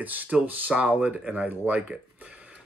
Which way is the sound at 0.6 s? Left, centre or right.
Right.